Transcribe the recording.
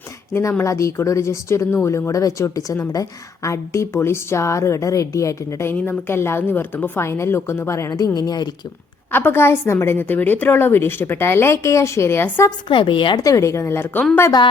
ഇനി നമ്മൾ അതിൽ കൂടെ ഒരു ജസ്റ്റ് ഒരു നൂലും കൂടെ വെച്ച് ഒട്ടിച്ചാൽ നമ്മുടെ അടിപൊളി സ്റ്റാർ ഇവിടെ റെഡി ആയിട്ടുണ്ട് കേട്ടോ. ഇനി നമുക്ക് എല്ലാവരും നിവർത്തുമ്പോൾ ഫൈനൽ ലുക്ക് എന്ന് പറയണത് ഇങ്ങനെയായിരിക്കും. അപ്പോൾ ഗായ്സ്, നമ്മുടെ ഇന്നത്തെ വീഡിയോ ഇത്രയുള്ള. വീഡിയോ ഇഷ്ടപ്പെട്ടാൽ ലൈക്ക് ചെയ്യുക, ഷെയർ ചെയ്യുക, സബ്സ്ക്രൈബ് ചെയ്യുക. അടുത്ത വീഡിയോ കാണുന്ന എല്ലാവർക്കും ബൈ ബൈ.